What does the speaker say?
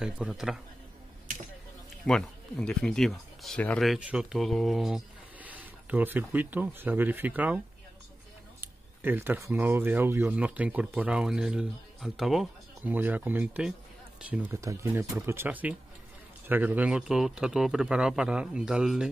Ahí por atrás. Bueno, en definitiva, se ha rehecho todo el circuito, se ha verificado. El transformador de audio no está incorporado en el altavoz, como ya comenté, sino que está aquí en el propio chasis. O sea que lo tengo todo, está todo preparado para darle.